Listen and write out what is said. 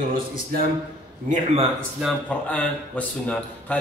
Islam نعمة، إسلام قرآن والسنة. قال.